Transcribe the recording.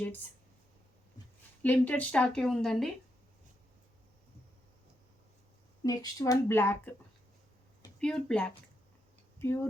Limited స్టాకే ఉందండి. Next one black, pure black, pure.